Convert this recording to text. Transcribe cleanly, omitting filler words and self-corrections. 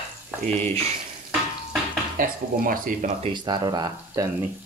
És ezt fogom majd szépen a tésztára rá tenni.